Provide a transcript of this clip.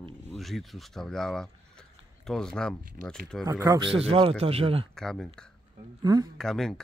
Žicu stavljala. To znam, znači to je bilo A kako se zvala ta žena? Kamenka. Hm? Kamenka.